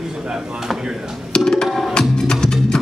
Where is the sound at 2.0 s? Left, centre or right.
Centre.